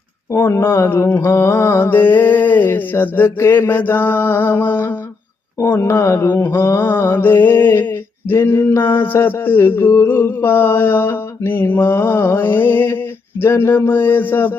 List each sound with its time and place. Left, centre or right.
0.3 s speech: left
1.2 s mantra: left